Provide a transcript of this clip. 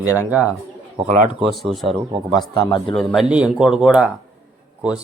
ఈ విధంగా ఒక లాట్ కోసి చూశారు, ఒక బస్తా మధ్యలో మళ్ళీ ఇంకోటి కూడా కోసి.